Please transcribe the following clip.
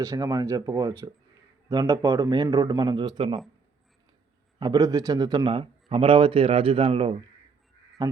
విశేషంగా మనం చెప్పుకోవచ్చు. దొండపాడు మెయిన్ రోడ్డు మనం చూస్తున్నాం. అభివృద్ధి చెందుతున్న అమరావతి రాజధానిలో.